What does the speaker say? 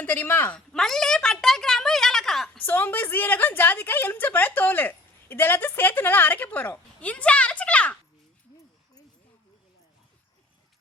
தெரியுமா? மல்லி, பட்டை, கிராம்பு, ஏலக்காய், சோம்பு, சீரகம், ஜாதிக்காய், எலுமிச்சைப்பழ தோல், இது எல்லாத்தையும் சேர்த்து நல்லா அரைக்க போறோம். இஞ்சி அரைச்சுக்கலாம்.